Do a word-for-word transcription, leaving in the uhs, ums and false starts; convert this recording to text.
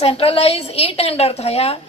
Centralise e tender થયા.